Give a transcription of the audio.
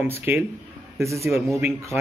Scale. This is your moving coil.